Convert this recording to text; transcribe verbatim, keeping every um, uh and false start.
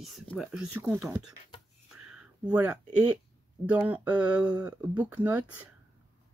Voilà, je suis contente. Voilà, et dans euh, Booknote,